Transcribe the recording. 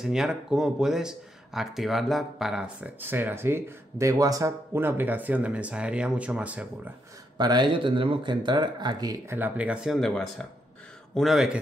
Enseñar cómo puedes activarla para hacer así de WhatsApp una aplicación de mensajería mucho más segura. Para ello tendremos que entrar aquí en la aplicación de WhatsApp. Una vez que